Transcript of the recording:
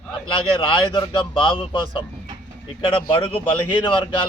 అట్లాగే రాయదుర్గం బాగు కోసం ఇక్కడ బడుగు బలహీన వర్గాల.